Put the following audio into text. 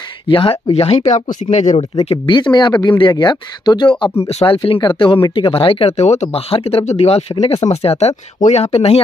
यहीं पे आपको सीखने की जरूरत है। देखिए बीच में यहाँ पे बीम दिया गया, तो जो आप सॉइल फिलिंग करते हो, मिट्टी का भराई करते हो, तो बाहर की तरफ जो दीवार फेंकने का समस्या आता है वो यहाँ पे नहीं।